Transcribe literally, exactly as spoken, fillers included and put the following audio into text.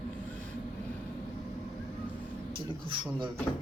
খুব সুন্দর।